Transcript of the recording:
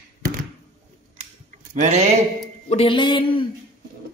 Về đi. Ủa, để lên.